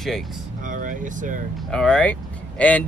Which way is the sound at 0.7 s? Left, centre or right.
Right.